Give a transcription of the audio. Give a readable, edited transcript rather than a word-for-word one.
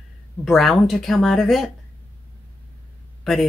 brown to come out of it, but it